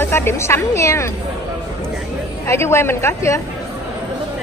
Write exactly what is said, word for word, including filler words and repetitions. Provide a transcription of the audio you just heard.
Có điểm sắm nha. Ở dưới quê mình có chưa?